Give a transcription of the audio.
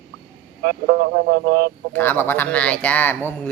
ต้องให้มันว่า ขาบอกว่าทำนายจ้ามั่วมึง